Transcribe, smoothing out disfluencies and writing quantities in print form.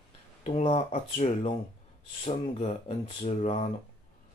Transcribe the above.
Tongla atsür lung sem kü entsü rano.